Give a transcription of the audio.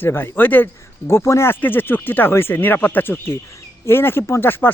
রে ভাই, ওই যে গোপনে আজকে যে চুক্তিটা হয়েছে, নিরাপত্তা চুক্তি, এই নাকি 50%